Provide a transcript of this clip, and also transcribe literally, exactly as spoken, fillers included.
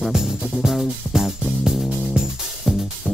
(no speech)